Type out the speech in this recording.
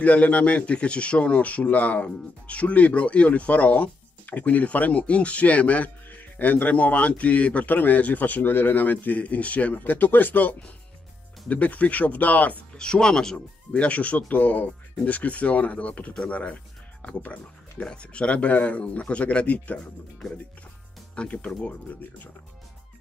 Gli allenamenti che ci sono sul libro io li farò e quindi li faremo insieme e andremo avanti per 3 mesi facendo gli allenamenti insieme. Detto questo, The Big Fish of Darts su Amazon, vi lascio sotto in descrizione dove potete andare a comprarlo. Grazie, sarebbe una cosa gradita, gradita, anche per voi, voglio dire. Cioè.